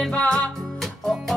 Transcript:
Var. Og.